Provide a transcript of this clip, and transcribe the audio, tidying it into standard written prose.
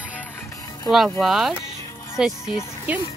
Лаваш, сосиски.